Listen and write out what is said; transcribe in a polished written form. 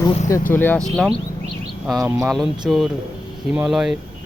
মুহূর্তে চলে আসলাম মালঞ্চর হিমালয়।